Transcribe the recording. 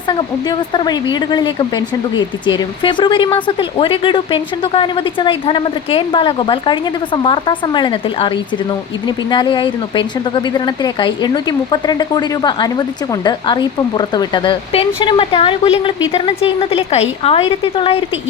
സംഘം ഉദ്യോഗസ്ഥർ വഴി വീടുകളിലേക്കും പെൻഷൻ തുക എത്തിച്ചേരും. ഫെബ്രുവരി മാസത്തിൽ ഒരു ഗഡു പെൻഷൻ തുക അനുവദിച്ചതായി ധനമന്ത്രി KN Balagopal കഴിഞ്ഞ ദിവസം വാർത്താ സമ്മേളനത്തിൽ അറിയിച്ചിരുന്നു. ഇതിന് പിന്നാലെയായിരുന്നു പെൻഷൻ തുക വിതരണത്തിലേക്കായി 832 കോടി രൂപ അനുവദിച്ചുകൊണ്ട് അറിയിപ്പും പുറത്തുവിട്ടത്. പെൻഷനും മറ്റ് ആനുകൂല്യങ്ങളും വിതരണം ചെയ്യുന്നതിലേക്കായി 1900.